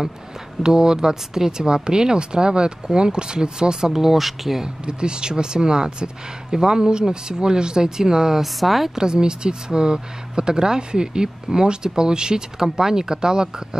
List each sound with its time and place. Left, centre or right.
0.6 s speech: right
3.9 s speech: centre
4.8 s speech: right
8.4 s a woman's voice: centre
8.9 s speech: right